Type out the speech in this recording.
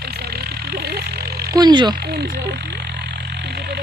কুঞ্জ। কুঞ্জ।